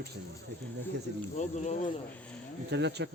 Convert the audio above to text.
Tekin merkezi iyi. Ne oldu lan bana? İnternet çek.